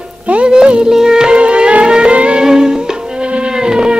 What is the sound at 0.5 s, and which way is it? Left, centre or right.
Music, right.